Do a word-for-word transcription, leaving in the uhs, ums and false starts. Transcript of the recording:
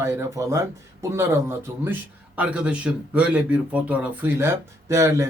Falan bunlar anlatılmış. Arkadaşın böyle bir fotoğrafıyla değerlendirilmiş.